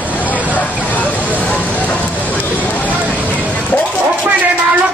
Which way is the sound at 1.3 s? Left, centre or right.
Left.